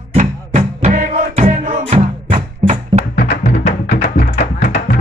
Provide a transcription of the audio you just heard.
Que golpe no más.